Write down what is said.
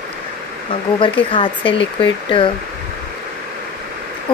गोबर की खाद से लिक्विड।